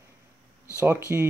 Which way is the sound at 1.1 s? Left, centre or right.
Right.